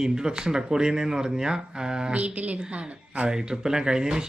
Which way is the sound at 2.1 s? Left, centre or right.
Right.